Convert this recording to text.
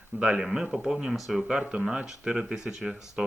Далі ми поповнюємо свою карту на 4100.